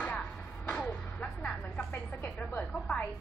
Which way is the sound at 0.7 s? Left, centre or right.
Centre.